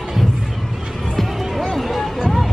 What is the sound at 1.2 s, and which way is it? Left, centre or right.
Music, centre.